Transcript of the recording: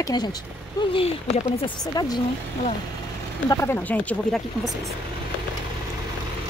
Aqui, né, gente? O japonês é sossegadinho, hein? Olha lá. Não dá pra ver não, gente. Eu vou virar aqui com vocês.